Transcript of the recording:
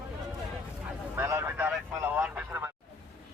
মেলার ভিতরে আরেক মেলা, ওয়ান পিসের।